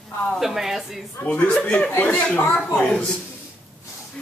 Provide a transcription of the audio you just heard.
The Massies. Will this be a question on the quiz?